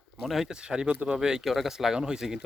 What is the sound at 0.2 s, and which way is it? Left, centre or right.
Speech, centre.